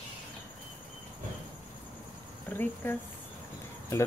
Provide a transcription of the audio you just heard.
Ricas.